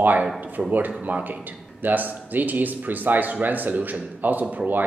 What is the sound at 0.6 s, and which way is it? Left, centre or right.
Speech, right.